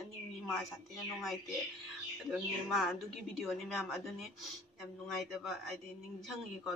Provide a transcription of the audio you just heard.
ꯅꯤꯡꯉꯤ ꯃꯥ ꯁꯥꯊꯤꯅ ꯅꯨꯡꯉꯥꯏꯇꯦ꯫ ꯑꯗꯨꯅꯤ ꯃꯥ ꯑꯗꯨꯒꯤ ꯚꯤꯗꯤꯑꯣꯅꯤ ꯃꯌꯥꯝ꯫ ꯑꯗꯨꯅꯤ ꯌꯥꯝ ꯅꯨꯡꯉꯥꯏꯇꯕ, ꯍꯥꯏꯗꯤ ꯅꯤꯡꯁꯤꯡꯉꯤꯀꯣ꯫